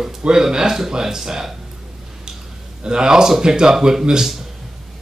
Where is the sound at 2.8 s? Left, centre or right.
Centre.